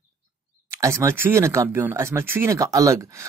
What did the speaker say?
اَسہِ منٛز چھُیی نہٕ کانٛہہ بیوٚن، اَسہِ منٛز چھُیی نہٕ کانٛہہ الگ۔